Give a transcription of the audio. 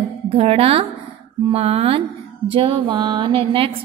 घड़ा, मान, जवान। नेक्स्ट।